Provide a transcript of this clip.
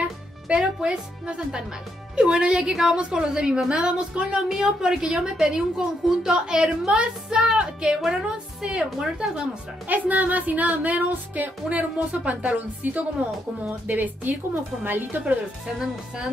Pero pues no están tan mal. Y bueno, ya que acabamos con los de mi mamá, vamos con lo mío, porque yo me pedí un conjunto hermoso que, bueno, no sé, bueno, ahorita les voy a mostrar. Es nada más y nada menos que un hermoso pantaloncito como de vestir, como formalito, pero de los que se andan usando.